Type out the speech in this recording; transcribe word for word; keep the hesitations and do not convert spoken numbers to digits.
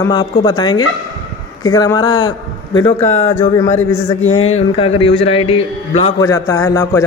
हम आपको बताएंगे कि अगर हमारा विंडो का जो भी हमारे विशेषज्ञ हैं उनका अगर user I D block हो जाता है, लॉक हो जाता।